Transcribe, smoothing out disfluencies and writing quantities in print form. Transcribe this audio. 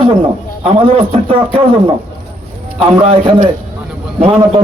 জন্য, আমাদের অস্তিত্ব রক্ষার জন্য আমরা এখানে মানব।